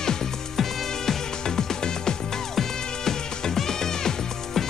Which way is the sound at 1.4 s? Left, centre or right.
Left.